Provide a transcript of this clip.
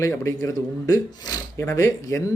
அப்படிங்கிறது உண்டு. எனவே எந்த